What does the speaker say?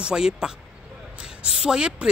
Voyez pas. Soyez